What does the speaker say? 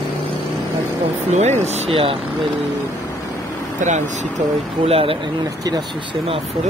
La confluencia del tránsito vehicular en una esquina sin semáforo.